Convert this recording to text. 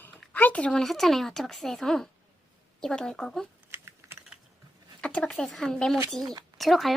화이트 저번에 샀잖아요. 아트박스에서. 이거 넣을 거고 아트박스에서 산 메모지 들어갈.